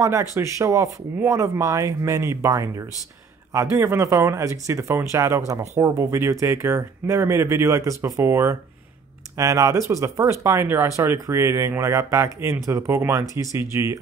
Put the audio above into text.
I wanted to actually show off one of my many binders. Doing it from the phone, as you can see the phone shadow, because I'm a horrible video taker. Never made a video like this before. And this was the first binder I started creating when I got back into the Pokemon TCG.